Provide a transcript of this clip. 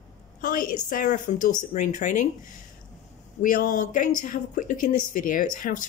Hi, it's Sarah from Dorset Marine Training. We are going to have a quick look in this video at how to